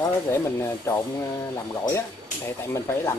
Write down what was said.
Đó, để mình trộn làm gỏi á, thì tại mình phải làm.